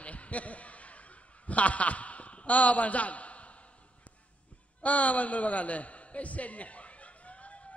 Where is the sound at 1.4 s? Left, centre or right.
Left.